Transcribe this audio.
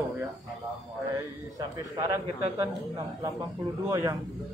Ya. Sampai sekarang kita kan 82 yang.